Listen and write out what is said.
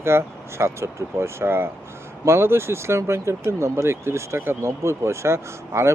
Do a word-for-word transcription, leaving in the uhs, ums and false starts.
টাকা সাতষট্টি পয়সা। বাংলাদেশ ইসলামী ব্যাংকের পিন নাম্বার একত্রিশ টাকা নব্বই পয়সা। আর।